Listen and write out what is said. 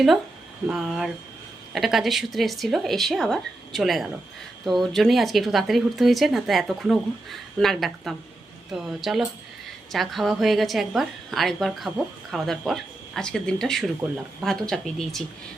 আর একটা কাজের সূত্রে এসেছিলো, এসে আবার চলে গেল। তো ওর জন্যই আজকে একটু তাড়াতাড়ি উঠতে হয়েছে, না তো এতক্ষণও নাক ডাকতাম। তো চলো, চা খাওয়া হয়ে গেছে একবার, আরেকবার খাবো। খাওয়া দাওয়ার পর আজকের দিনটা শুরু করলাম। ভাতও চাপিয়ে দিয়েছি।